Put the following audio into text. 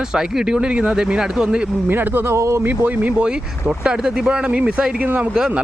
Strike കിട്ടിക്കൊണ്ടിരിക്കുന്നത്. മീൻ അടുത്ത് വന്ന്, മീൻ അടുത്ത് വന്ന്, ഓ മീൻ പോയി, മീൻ പോയി. തൊട്ടടുത്തെത്തിയപ്പോഴാണ് മീൻ മിസ്സായിരിക്കുന്നത് നമുക്ക്.